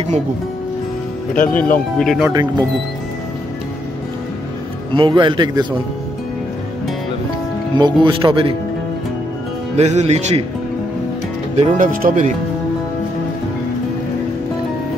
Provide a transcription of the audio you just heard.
Mogu. It has been long. We did not drink Mogu. Mogu, I'll take this one. Mogu strawberry. This is lychee. They don't have strawberry.